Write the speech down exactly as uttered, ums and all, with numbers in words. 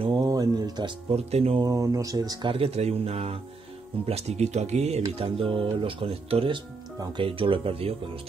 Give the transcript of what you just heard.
No, en el transporte no, no se descargue, trae una, un plastiquito aquí evitando los conectores, aunque yo lo he perdido, que los